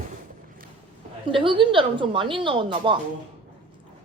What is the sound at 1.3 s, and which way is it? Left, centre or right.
A woman's voice, centre.